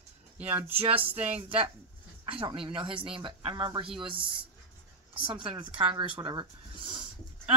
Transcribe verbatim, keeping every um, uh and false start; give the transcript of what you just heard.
You know, just think that, I don't even know his name, but I remember he was something with the Congress, whatever.